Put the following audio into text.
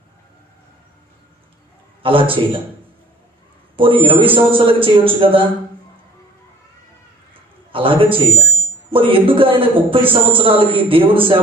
అలా చేయలే. పోనీ 20 సంవత్సరాలకి చేయొచ్చు కదా, అలాగే చేయలే. మరి ఎందుకు ఆయన 30 సంవత్సరాలకి దేవుని సేవ